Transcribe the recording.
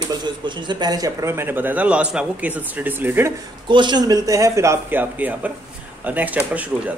Choice question, जैसे पहले chapter में मैंने बताया था, लास्ट में आपको केस स्टडी से रिलेटेड क्वेश्चन मिलते हैं, फिर आपके यहाँ पर नेक्स्ट चैप्टर शुरू हो जाता है।